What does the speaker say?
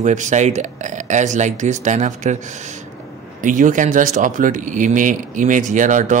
Website as like this. Then after you can just upload image here or draw.